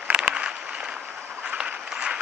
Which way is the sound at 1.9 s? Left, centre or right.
Centre.